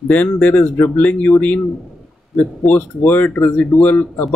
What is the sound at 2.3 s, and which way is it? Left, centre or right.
Speech, left.